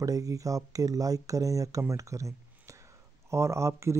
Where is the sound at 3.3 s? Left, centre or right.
Right.